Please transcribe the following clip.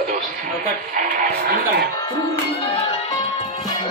दोस्त। कट। निकालो।